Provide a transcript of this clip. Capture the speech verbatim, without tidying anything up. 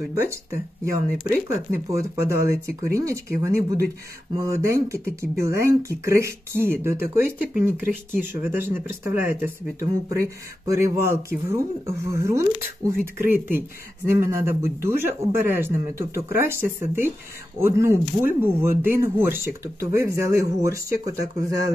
Бачите, явний приклад, не попадали ці коріннячки, вони будуть молоденькі, такі біленькі, крихкі, до такої степені крихкі, що ви навіть не представляєте собі. Тому при перевалці в ґрунт, в ґрунт у відкритий, з ними треба бути дуже обережними. Тобто краще садити одну бульбу в один горщик. Тобто ви взяли горщик, отак взяли.